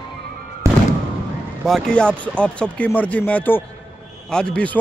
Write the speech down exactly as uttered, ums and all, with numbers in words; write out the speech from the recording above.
बाकी आप आप सबकी मर्जी। मैं तो आज विश्व।